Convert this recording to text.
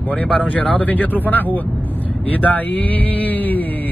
Morei em Barão Geraldo, eu vendia trufa na rua. E daí.